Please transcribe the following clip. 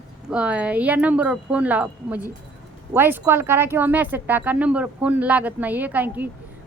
या नंबरवर फोन लावा, म्हणजे व्हॉइस कॉल करा किंवा मेसेज टाका. नंबर फोन लागत नाही आहे, कारण की.